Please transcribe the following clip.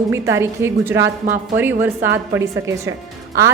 9મી તારીખે ગુજરાતમાં ફરી વરસાદ પડી શકે છે. આ